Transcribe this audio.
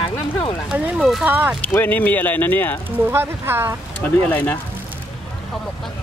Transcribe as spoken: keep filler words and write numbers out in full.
ากน้ำเห่าล่ะ อันนี้หมูทอด เว้ยนี่มีอะไรนะเนี่ย หมูทอดพิพา อันนี้อะไรนะ ห่อหมกปะ